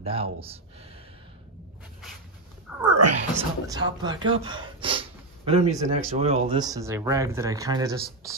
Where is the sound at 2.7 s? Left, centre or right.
Centre.